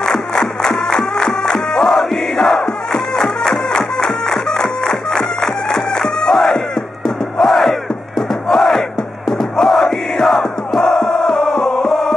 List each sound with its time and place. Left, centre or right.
0.0 s music: centre
2.3 s crowd: centre
7.3 s battle cry: centre
8.5 s crowd: centre
10.2 s music: centre